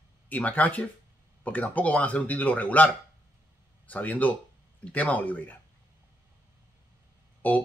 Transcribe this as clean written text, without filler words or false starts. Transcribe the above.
y Makhachev, porque tampoco van a hacer un título regular, sabiendo el tema de Oliveira. O